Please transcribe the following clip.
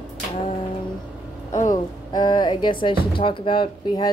I guess I should talk about, we had